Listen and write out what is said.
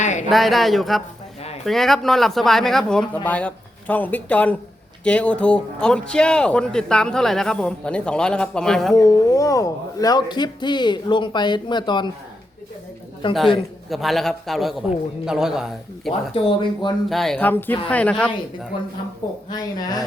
ได้อยู่ครับ เป็นไงครับนอนหลับสบายไหมครับผม สบายครับ ช่อง Big John JO2 Official คนติดตามเท่าไหร่แล้วครับผม ตอนนี้ 200 แล้วครับ ประมาณครับ โอ้โห แล้วคลิปที่ลงไปเมื่อตอนกลางคืน ได้เกือบพันแล้วครับ 900 กว่าบาท โอ้โห 900 กว่าคลิป บอสโจเป็นคน ใช่ครับ ทำคลิปให้นะครับ เป็นคนทำปกให้นะ